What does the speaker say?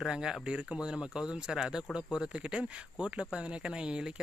அப்படி இருக்கும்போது நம்ம கௌதம் சார் அதை கூட பொறுத்துக்கிட்டு கோர்ட்டில் பார்த்தீங்கன்னாக்கா நான் இலக்கியா.